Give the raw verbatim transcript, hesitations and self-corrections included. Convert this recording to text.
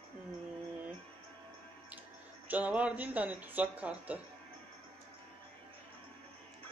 Hmm. Canavar değil de hani tuzak kartı.